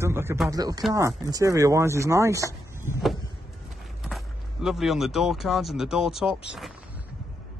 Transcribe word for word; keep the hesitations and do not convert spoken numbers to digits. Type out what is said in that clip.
Doesn't look a bad little car. Interior wise is nice. Lovely on the door cards and the door tops.